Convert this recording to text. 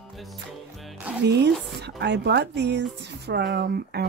These, I bought these from